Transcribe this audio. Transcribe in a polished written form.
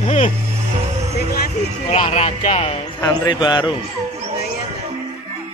Olahraga. Santri baru.